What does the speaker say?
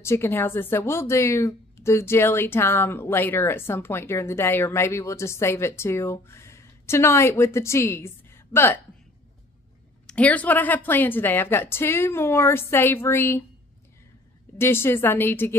Chicken houses. So we'll do the jelly time later at some point during the day, or maybe we'll just save it till tonight with the cheese. But here's what I have planned today. I've got two more savory dishes I need to get.